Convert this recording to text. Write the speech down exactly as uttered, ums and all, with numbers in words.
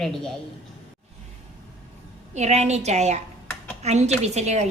റെഡിയായി. ഇറാനി ചായ അഞ്ച് വിസിൽ.